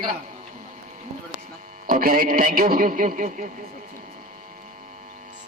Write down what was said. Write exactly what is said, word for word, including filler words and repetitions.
Okay, right, thank you.